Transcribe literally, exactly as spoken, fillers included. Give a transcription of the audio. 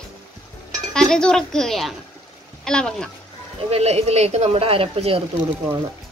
കറി തുറക്കുകയാണ്. ഇളവങ്ങ വെള്ള ഇതിലേക്ക് നമ്മുടെ അരപ്പ് ചേർത്ത് കൊടുക്കുവാണ്.